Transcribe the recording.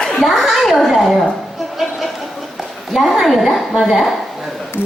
야한 여자예요. 야한 여자? 맞아요?